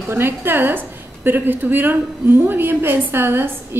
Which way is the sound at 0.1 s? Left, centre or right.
Right.